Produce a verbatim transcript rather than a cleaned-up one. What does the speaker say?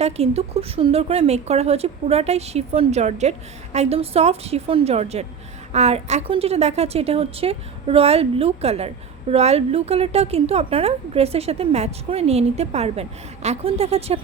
কিন্তু খুব সুন্দর করে মেক করা হয়েছে, পুরাটাই শিফন জর্জেট, একদম soft chiffon georgette. আর এখন যেটা দেখাচ্ছে এটা হচ্ছে royal blue colour. Royal blue কালারটাও কিন্তু আপনারা ড্রেসের সাথে ম্যাচ করে নিয়ে নিতে পারবেন। এখন দেখাচ্ছি।